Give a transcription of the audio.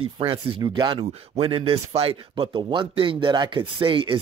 Francis Ngannou winning this fight. But the one thing that I could say is